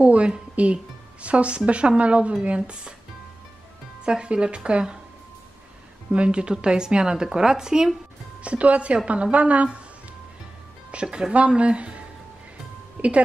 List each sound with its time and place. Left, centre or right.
0.0 s speech: right
4.0 s speech: right
6.1 s a woman's voice: right
8.4 s speech: right
10.9 s speech: right